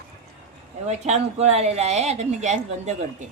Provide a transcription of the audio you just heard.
तेव्हा छान उकळ आलेला आहे. आता मी गॅस बंद करते.